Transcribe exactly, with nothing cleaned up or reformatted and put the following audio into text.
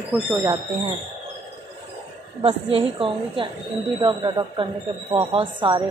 खुश हो जाते हैं। बस यही कहूँगी कि इंडी डॉग अडॉप्ट करने के बहुत सारे।